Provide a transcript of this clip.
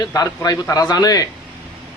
দাঁড় করাইব তারা জানে।